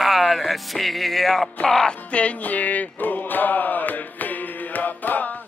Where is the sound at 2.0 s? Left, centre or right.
Left.